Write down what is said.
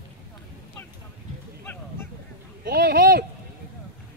好。